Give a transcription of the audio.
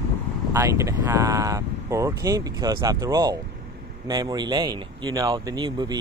I'm gonna have Burger King because after all, Memory Lane, you know, the new movie.